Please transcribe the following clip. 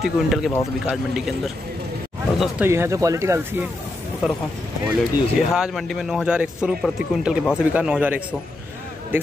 Quintal के भाव से बिका आज मंडी के अंदर। और दोस्तों यह जो क्वालिटी का अलसी है क्वालिटी ये आज मंडी में 9100 रुपये प्रति क्विंटल के भाव से बिका, 9100। देख।